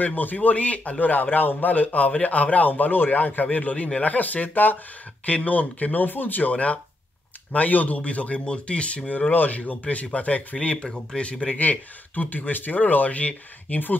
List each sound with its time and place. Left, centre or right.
0.0 s a man's voice: left
5.2 s speech: left
6.0 s a man's voice: left
9.3 s a man's voice: left
9.6 s speech: left
12.2 s a man's voice: left